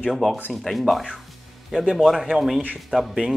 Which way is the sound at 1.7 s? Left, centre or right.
Right.